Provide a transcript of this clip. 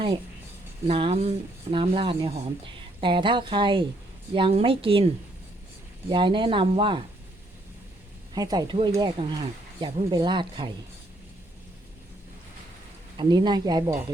ให้ น้ำราดเนี่ยหอม แต่ถ้าใครยังไม่กิน ยายแนะนำว่า ให้ใส่ถ้วยแยกต่างหากอย่าเพิ่งไปราดไข่ อันนี้นะยายบอก